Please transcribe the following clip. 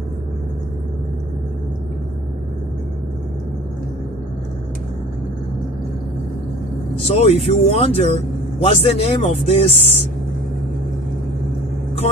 So if you wonder what's the name of this